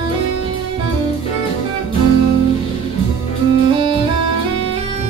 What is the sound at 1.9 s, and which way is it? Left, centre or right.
Music, right.